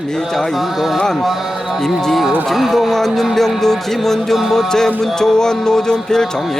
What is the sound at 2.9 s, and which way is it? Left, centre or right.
Music, centre.